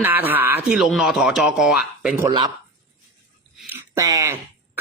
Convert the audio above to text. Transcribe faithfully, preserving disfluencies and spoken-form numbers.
นาถาที่ลงนอถจกอ่ะเป็นคนรับ แต่